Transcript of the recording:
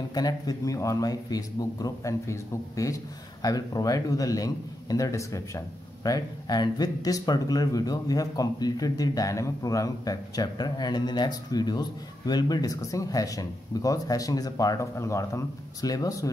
Connect with me on my Facebook group and Facebook page. I will provide you the link in the description, right? And with this particular video, we have completed the dynamic programming chapter, and in the next videos we will be discussing hashing, because hashing is a part of algorithm syllabus. So